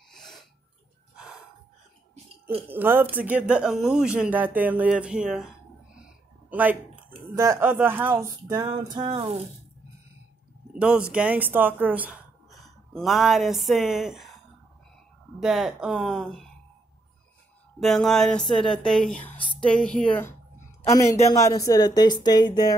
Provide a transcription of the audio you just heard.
Love to give the illusion that they live here. Like that other house downtown. Those gang stalkers lied and said that, they lied and said that they stay here. I mean, they lied and said that they stayed there.